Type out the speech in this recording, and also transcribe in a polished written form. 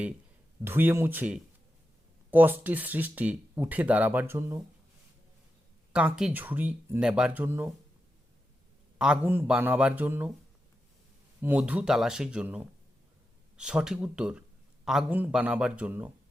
ধুয়ে মুছে কষ্টে সৃষ্টে উঠে দাঁড়াবার জন্য, কাঁকে ঝুড়ি নেবার জন্য, আগুন বানাবার জন্য, মধু তালাশের জন্য। সঠিক উত্তর আগুন বানাবার জন্য।